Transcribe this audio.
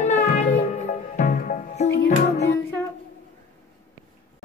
Mine. You know.